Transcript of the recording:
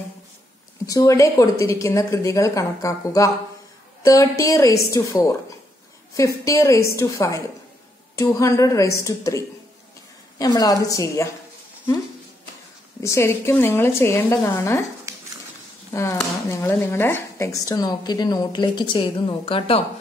ചുവടെ കൊടുത്തിരിക്കുന്ന കൃതികൾ കണക്കാക്കുക. 30 raised to 4, 50 raised to 5, 200 raised to 3. നമ്മളത് ചെയ്യാം. ശരിക്കും നിങ്ങൾ ചെയ്യേണ്ടതാണ്. നിങ്ങൾ നിങ്ങളുടെ ടെക്സ്റ്റ് നോക്കിയിട്ട് നോട്ടിലേക്ക് ചെയ്ത് നോക്കാം കേട്ടോ.